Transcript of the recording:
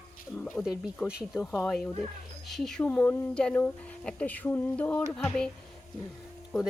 ওদের বিকশিত হয়, ওদের শিশু মন যেন একটা সুন্দরভাবে ওদের।